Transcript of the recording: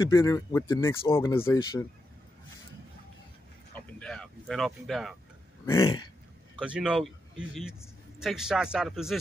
Been with the Knicks organization. Up and down. He's been up and down. Man. Because, you know, he takes shots out of position.